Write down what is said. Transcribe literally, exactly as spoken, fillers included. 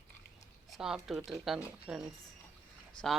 சாப்பிட்டுக்கிட்டு இருக்காங்க ஃப்ரெண்ட்ஸ். சா.